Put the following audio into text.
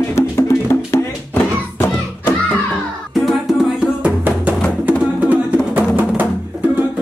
Ẹ wá gbọ́ wa yó, ẹ wá gbọ́ wa jó.